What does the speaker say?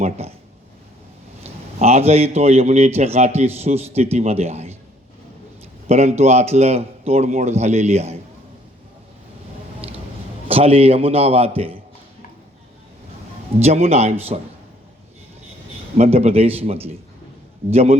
मठ आहे. आजही तो यमुनेच्या काठी सुस्थितीमध्ये आहे, परंतु आतलं तोडमोड झालेली आहे. खाली यमुना वाहते, जमुना, I am sorry, मध्य प्रदेशमधली जमुना.